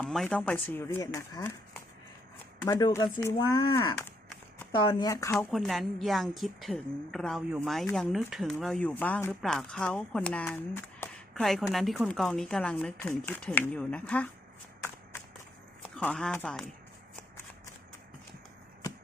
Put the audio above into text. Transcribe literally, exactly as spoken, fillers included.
ไม่ต้องไปซีเรียสนะคะ มาดูกันซิว่า ตอนนี้เขาคนนั้นยังคิดถึงเราอยู่ไหมยังนึกถึงเราอยู่บ้างหรือเปล่าเขาคนนั้น ใครคนนั้นที่คนกองนี้กำลังนึกถึงคิดถึงอยู่นะคะ ขอห้าใบ